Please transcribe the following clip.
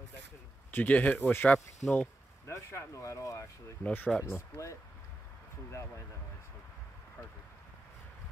Did you get hit with shrapnel? No shrapnel at all, actually. No shrapnel. It split, flew that way and that way, so perfect.